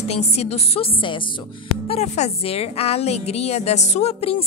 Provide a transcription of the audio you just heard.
Tem sido sucesso para fazer a alegria da sua princesa.